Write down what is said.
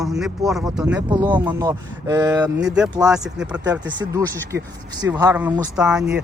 Не порвато, не поломано, ніде пластик не протертий, сідушечки всі в гарному стані.